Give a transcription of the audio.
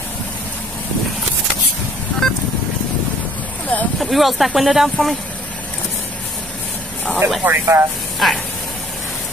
Hello. You roll this back window down for me? All the way. 45. All right.